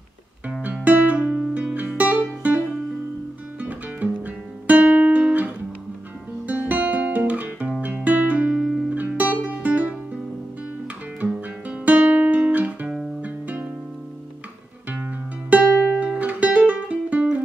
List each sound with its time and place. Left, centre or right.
0.8 s music: right
3.6 s guitar: right
7.8 s music: right
8.5 s music: centre
8.9 s music: right
11.8 s guitar: right
13.2 s music: right
15.5 s music: right